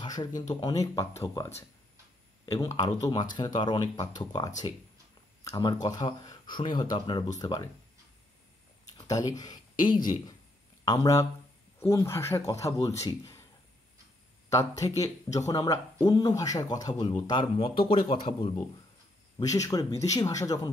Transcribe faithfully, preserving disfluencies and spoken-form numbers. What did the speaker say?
ভাষার কিন্তু অনেক পার্থক্য আছে এবং আরও তো মাঝখানে তো আরও অনেক পার্থক্য আছে, আমার কথা শুনে হয়তো আপনারা বুঝতে পারেন। তাহলে এই যে আমরা কোন ভাষায় কথা বলছি, তার থেকে যখন আমরা অন্য ভাষায় কথা বলবো, তার মতো করে কথা বলবো, বিশেষ করে বিদেশি ভাষা যখন।